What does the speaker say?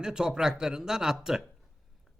Topraklarından attı.